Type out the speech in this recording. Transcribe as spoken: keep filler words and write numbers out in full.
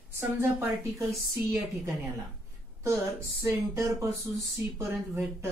समजा पार्टिकल सी या ठिकाणी आला, तर सेंटर पासून सी पर्यंत व्हेक्टर.